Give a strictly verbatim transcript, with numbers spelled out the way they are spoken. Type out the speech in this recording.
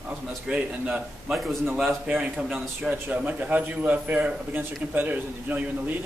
Awesome, that's great. And uh, Micah was in the last pairing coming down the stretch. Uh, Micah, how'd you uh, fare up against your competitors, and did you know you were in the lead?